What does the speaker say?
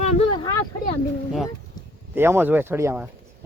હા, ખડી આમ. હે, તે એમ જ હોય થળિયામાં.